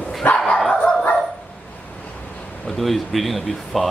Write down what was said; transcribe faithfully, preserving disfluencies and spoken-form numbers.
Okay. Although he's breathing a bit fast.